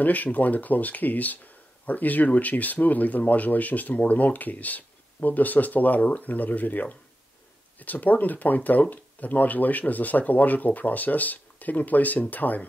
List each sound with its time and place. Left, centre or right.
0.0 s speech: left